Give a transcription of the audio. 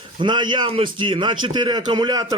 В наявності на 4 акумулятора.